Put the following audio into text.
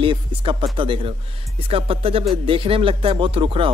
Leaf, इसका पत्ता देख रहे हो, इसका पत्ता जब देखने में लगता है बहुत रुखड़ा।